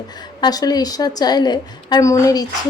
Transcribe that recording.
আসলে ঈশ্বর চাইলে আর মনের ইচ্ছে।